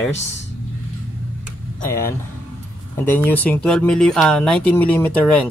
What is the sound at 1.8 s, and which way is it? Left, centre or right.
Speech, centre.